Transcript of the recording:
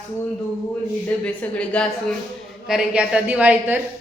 घासून धुवून ही डबे सगळे घासून, कारण की आता दिवाळी तर.